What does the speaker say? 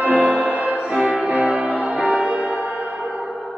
(no speech)